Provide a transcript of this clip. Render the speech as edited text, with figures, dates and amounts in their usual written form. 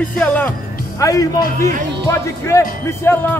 Michelin. Aí, irmãozinho, pode crer, Michelin.